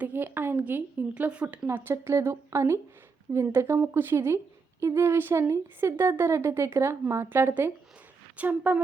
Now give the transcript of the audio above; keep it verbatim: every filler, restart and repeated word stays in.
అందుకే ఆయనకి ఇంట్లో ఫుడ్ నచ్చట్లేదు అని వింతగా ముక్కు చీది ఇదే విషయాన్ని సిద్ధార్థ రెడ్డి దగ్గర మాట్లాడితే చంప.